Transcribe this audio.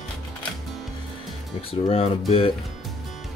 Mix it around a bit.